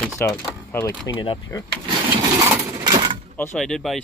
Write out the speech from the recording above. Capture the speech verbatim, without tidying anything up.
Can start probably cleaning up here. Also, I did buy